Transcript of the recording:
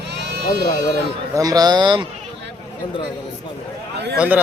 15,000. Ram Ram. 15,000. 15.